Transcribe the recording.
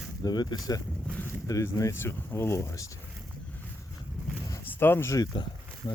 Дивитися різницю вологості. Стан жита.